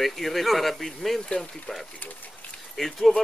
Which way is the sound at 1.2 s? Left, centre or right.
Centre.